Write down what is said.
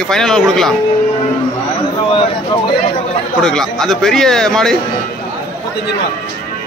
Final கொடுக்கலாம். கொடுக்கலாம். அந்த பெரிய மாடு 35 ரூபா.